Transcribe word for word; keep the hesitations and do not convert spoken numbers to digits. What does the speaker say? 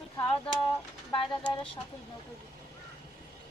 খাওয়া দাওয়া বাইরে বাইরে সবই নৌকোর ভিতরে।